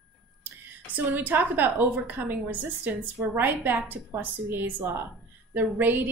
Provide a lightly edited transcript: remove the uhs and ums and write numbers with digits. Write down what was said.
So when we talk about overcoming resistance, we're right back to Poiseuille's law. The